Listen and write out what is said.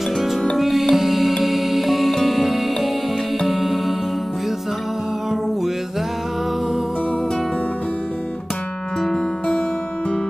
To be with or without.